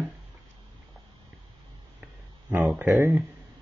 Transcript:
Okay.